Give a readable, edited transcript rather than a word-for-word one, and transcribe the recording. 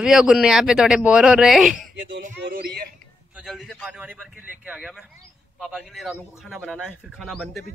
अभी और गुन्नू यहाँ पे थोड़े बोर हो रहे हैं। ये दोनों बोर हो रही है, तो जल्दी से पानी वानी भर के लेके आ गया मैं। पापा के लिए रानू को खाना बनाना है, फिर खाना बनते भी।